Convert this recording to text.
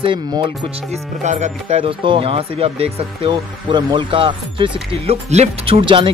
से मॉल कुछ इस प्रकार का दिखता है दोस्तों। यहाँ से भी आप देख सकते हो पूरा मॉल का 360 लुक। लिफ्ट छूट जाने।